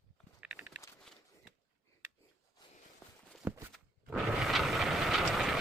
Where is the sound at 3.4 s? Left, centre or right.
Right.